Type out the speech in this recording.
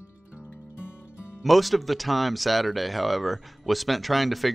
Most of the time Saturday, however, was spent trying to figure